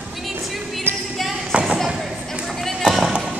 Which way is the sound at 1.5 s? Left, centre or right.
Centre.